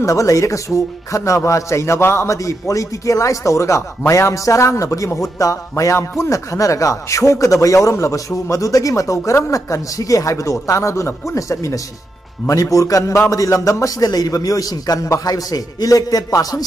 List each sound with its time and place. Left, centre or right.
0.0 s a man's voice: left